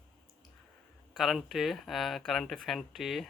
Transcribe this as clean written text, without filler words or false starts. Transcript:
কারেন্টে ফ্যানটি।